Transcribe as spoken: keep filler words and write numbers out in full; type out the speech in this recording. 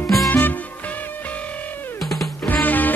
(no speech)